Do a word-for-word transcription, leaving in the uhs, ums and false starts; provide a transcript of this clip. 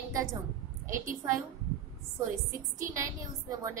का jump eighty five sorry sixty nine है, उसमें वन।